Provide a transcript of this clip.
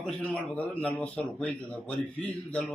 Operation ಮಾಡ್ಬೇಕಾದ್ರೆ 40,000 ರೂಪಾಯಿ ಐತದ, ಬರೀ ಫೀಸ್.